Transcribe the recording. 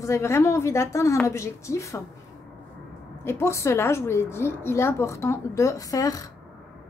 Vous avez vraiment envie d'atteindre un objectif. Et pour cela, je vous l'ai dit, il est important de faire